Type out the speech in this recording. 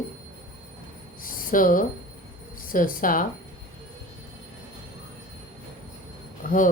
स ससा. ह.